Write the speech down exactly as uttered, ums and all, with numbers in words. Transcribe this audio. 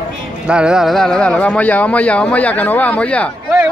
Dale, dale, dale, dale, vamos allá, vamos allá, vamos allá, que nos vamos ya.